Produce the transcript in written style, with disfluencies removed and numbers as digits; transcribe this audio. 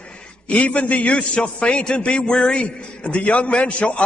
Even the youth shall faint and be weary, and the young men shall